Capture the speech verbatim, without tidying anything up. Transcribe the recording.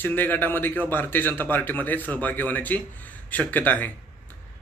शिंदे गटामध्ये किंवा भारतीय जनता पार्टीमध्ये सहभागी होण्याची शक्यता आहे.